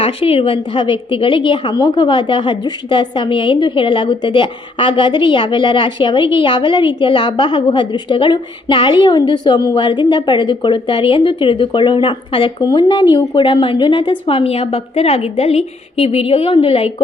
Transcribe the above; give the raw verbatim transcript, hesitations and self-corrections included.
ರಾಶಿಯಲ್ಲಿರುವಂತಹ ವ್ಯಕ್ತಿಗಳಿಗೆ ಅಮೋಘವಾದ ಅದೃಷ್ಟದ ಸಮಯ ಎಂದು ಹೇಳಲಾಗುತ್ತದೆ. ಹಾಗಾದರೆ ಯಾವೆಲ್ಲ ರಾಶಿಯವರಿಗೆ ಯಾವೆಲ್ಲ ರೀತಿಯ ಲಾಭ ಹಾಗೂ ಅದೃಷ್ಟಗಳು ನಾಳೆಯ ಒಂದು ಸೋಮವಾರದಿಂದ ಪಡೆದುಕೊಳ್ಳುತ್ತಾರೆ ಎಂದು ತಿಳಿದುಕೊಳ್ಳೋಣ. ಅದಕ್ಕೂ ಮುನ್ನ ನೀವು ಕೂಡ ಮಂಜುನಾಥ ಸ್ವಾಮಿಯ ಭಕ್ತರಾಗಿದ್ದಲ್ಲಿ ಈ ವಿಡಿಯೋಗೆ ಒಂದು ಲೈಕ್.